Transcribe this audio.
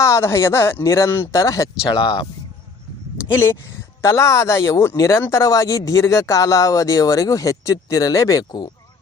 ಆದಾಯದ ನಿರಂತರ ಹೆಚ್ಚಳ. ಇಲ್ಲಿ ತಲಾ ಆದಾಯವು ನಿರಂತರವಾಗಿ ದೀರ್ಘಕಾಲಾವಧಿಯವರೆಗೂ ಹೆಚ್ಚುತ್ತಿರಲೇಬೇಕು.